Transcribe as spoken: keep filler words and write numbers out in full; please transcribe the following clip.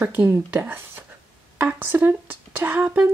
Freaking death accident to happen.